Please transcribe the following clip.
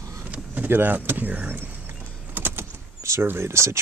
Get out here and survey the situation.